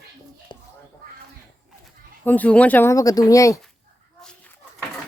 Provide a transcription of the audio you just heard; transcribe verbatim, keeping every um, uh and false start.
ความสูงมันสามารถประตูใหญ่.